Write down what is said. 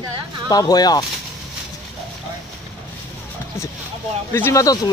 包皮哦。你这马做主。